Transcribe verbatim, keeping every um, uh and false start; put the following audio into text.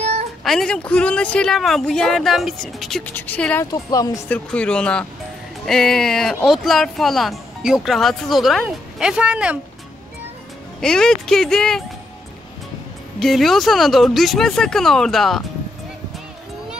Anneciğim kuyruğunda şeyler var. Bu yerden bir küçük küçük şeyler toplanmıştır kuyruğuna. Ee, otlar falan. Yok, rahatsız olur anne. Efendim. Evet, kedi. Geliyor sana doğru. Düşme sakın orada.